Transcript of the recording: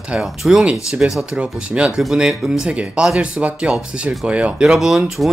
같아요. 조용히 집에서 들어보시면 그분의 음색에 빠질 수밖에 없으실 거예요. 여러분 좋은